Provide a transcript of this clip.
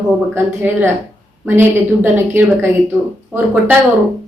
ಹೋಗ್ಬೇಕಂತ ಹೇಳಿದ್ರೆ ಮನೆಯಲ್ಲಿ ದುಡ್ಡನ್ನು ಕೇಳಬೇಕಾಗಿತ್ತು. ಅವ್ರು ಕೊಟ್ಟಾಗ ಅವರು.